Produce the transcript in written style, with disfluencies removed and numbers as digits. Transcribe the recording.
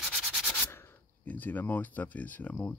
You can see the most stuff is removed.